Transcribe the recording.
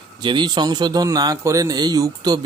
যদি সংশোধন না করেন এই উক্ত।